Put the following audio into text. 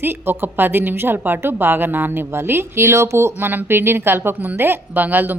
ఒక 10 నిమిషాల పాటు బాగా నాననివ్వాలి. ఈలోపు మనం పిండిని కలపక ముందే బంగాళదుంప.